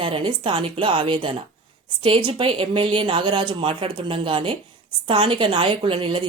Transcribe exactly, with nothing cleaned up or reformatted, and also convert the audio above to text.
స్థానికుల ఆవేదన. స్టేజిపై ఎమ్మెల్యే నాగరాజు మాట్లాడుతుండగానే స్థానిక నాయకులను నిలదీశారు.